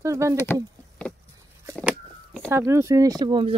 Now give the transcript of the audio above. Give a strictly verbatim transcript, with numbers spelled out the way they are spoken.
Dur ben dökeyim. Sabri'nin suyunu içti bu bizim.